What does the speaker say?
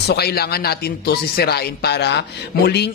So kailangan natin to sisirain para muling